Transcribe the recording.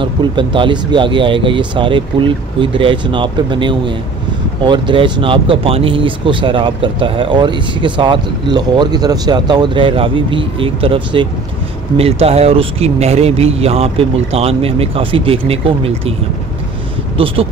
और पुल 45 भी आगे आएगा। ये सारे पुल वही दरियाए चनाब पे बने हुए हैं और दरियाए चनाब का पानी ही इसको सैराब करता है। और इसी के साथ लाहौर की तरफ से आता हुआ दरियाए रावी भी एक तरफ से मिलता है और उसकी नहरें भी यहाँ पे मुल्तान में हमें काफ़ी देखने को मिलती हैं। दोस्तों,